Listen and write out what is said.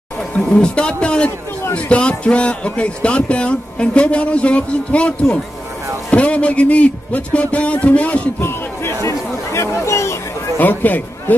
Stop down and go down to his office and talk to him. Tell him what you need. Let's go down to Washington. Okay.